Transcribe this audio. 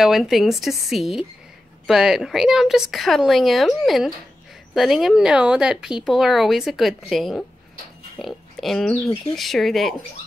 And things to see. But right now I'm just cuddling him and letting him know that people are always a good thing. And making sure that